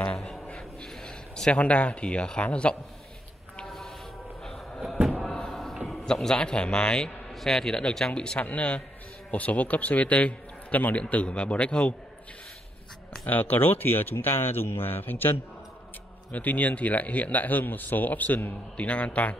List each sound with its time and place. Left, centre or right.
0.5 s a sound: centre
3.6 s a sound: centre
5.9 s a man's voice: centre
8.4 s a man's voice: left
13.2 s a man's voice: left
16.3 s speech: left
18.8 s a man's voice: left